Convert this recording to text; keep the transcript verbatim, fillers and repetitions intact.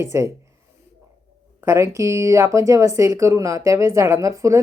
आहे, कारण की आपण जेव्हा सेल करू ना त्यावेळेस झाडांवर फुलं.